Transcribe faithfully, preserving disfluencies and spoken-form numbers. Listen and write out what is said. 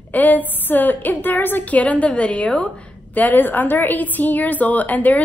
It's uh, if there's a kid in the video that is under eighteen years old and there